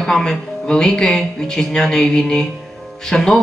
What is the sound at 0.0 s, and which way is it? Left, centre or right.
A woman's voice, centre.